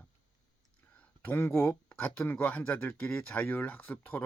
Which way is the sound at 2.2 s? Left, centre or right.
Left.